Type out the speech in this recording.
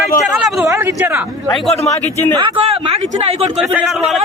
ఇచ్చారా లేకపోతే వాళ్ళకి ఇచ్చారా? హైకోర్టు మాకు ఇచ్చింది. మాకు ఇచ్చిన హైకోర్టు. ఎస్ఐ గారు వాళ్ళకి.